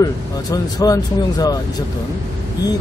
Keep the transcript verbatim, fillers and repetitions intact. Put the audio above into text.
전 서한 총영사이셨던 이.